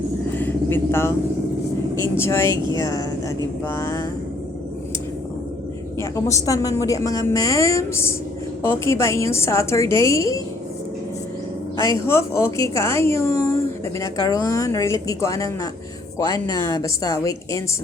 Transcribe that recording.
Bitaw. Enjoy gyud, ah, di ba? Ya, kumusta man mo diya, mga ma'ams? Okay ba inyong Saturday? I hope okay kaayo. Labi na karon, relate gid ko anang na kuan na basta weekends.